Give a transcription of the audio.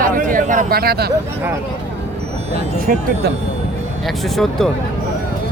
একবার বাটা দাম। হ্যাঁ। 70 দাম। 170।